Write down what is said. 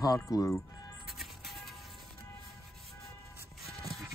Hot glue.